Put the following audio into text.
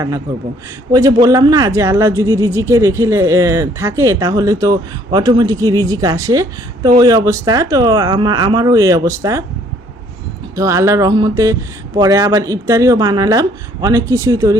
রান্না করব। ওই যে বললাম না যে আল্লাহ যদি রিজিকে রেখে থাকে তাহলে তো অটোমেটিকই রিজিক আসে। তো ওই অবস্থা, তো আমারও এই অবস্থা। তো আল্লাহর রহমতে পরে আবার ইফতারিও বানালাম, অনেক কিছুই তৈরি।